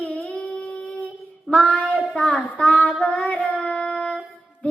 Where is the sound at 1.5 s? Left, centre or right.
Left.